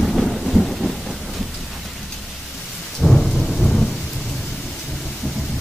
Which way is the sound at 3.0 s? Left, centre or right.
Centre.